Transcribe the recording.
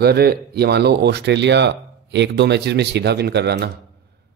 अगर ये मान लो ऑस्ट्रेलिया एक दो मैचेस में सीधा विन कर रहा ना।